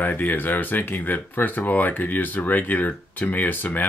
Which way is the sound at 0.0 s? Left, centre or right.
Left.